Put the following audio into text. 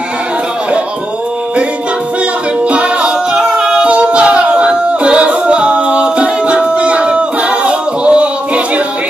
They can feel it all over. Oh, they can feel it all over.